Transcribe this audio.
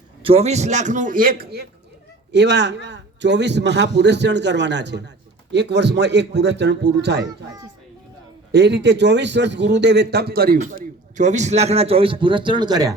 24 લાખનું એક એવા 24 મહાપુરસ્ચરણ કરવાના છે. એક વર્ષમાં એક પુરસ્ચરણ પૂરું થાય. એ રીતે 24 વર્ષ ગુરુદેવે તપ કર્યું, 24 લાખના 24 પુરસ્ચરણ કર્યા.